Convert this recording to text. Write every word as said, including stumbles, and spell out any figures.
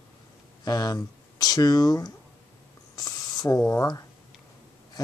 and two, four.